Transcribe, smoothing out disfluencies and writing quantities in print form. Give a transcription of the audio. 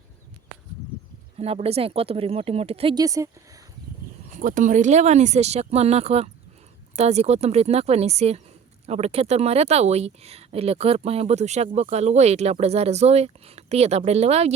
અને આપણે જ્યાં કોથમરી મોટી મોટી થઈ ગઈ છે, કોથમરી લેવાની છે શાકમાં નાખવા, તાજી કોથમરી જ નાખવાની છે. આપણે ખેતરમાં રહેતા હોય એટલે ઘર પાસે બધું શાક બકાલું હોય, એટલે આપણે જ્યારે જોવે તે તો આપણે લેવા આવીએ.